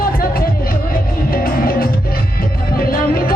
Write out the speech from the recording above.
ছেড়ে দৌড়ে গিয়ে। পাগলামি।